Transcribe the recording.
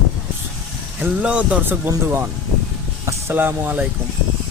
Hello দর্শক বন্ধুগণ, আসসালামু আলাইকুম।